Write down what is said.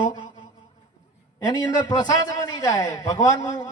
એની અંદર પ્રસાદ બની જાય ભગવાનનું.